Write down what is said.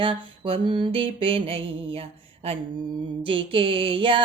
ವಂದಿಪೆನಯ್ಯ ಅಂಜಿಕೆಯ.